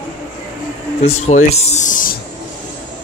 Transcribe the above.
This place.